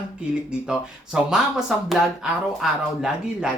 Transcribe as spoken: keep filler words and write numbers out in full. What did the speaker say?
Kilik dito. So, Mama Sam Vlog, araw-araw, lagi-lagi.